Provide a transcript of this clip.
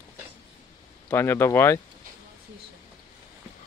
Таня, давай. Тише.